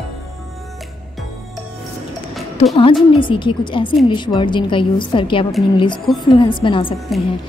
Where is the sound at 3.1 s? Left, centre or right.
Left.